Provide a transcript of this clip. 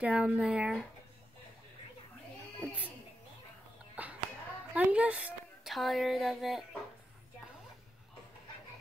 Down there. I'm just tired of it.